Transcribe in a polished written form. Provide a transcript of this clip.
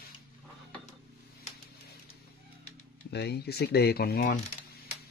Đấy, cái xích đề còn ngon.